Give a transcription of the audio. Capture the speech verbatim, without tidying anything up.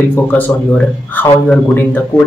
Will focus on your how you are good in the coding.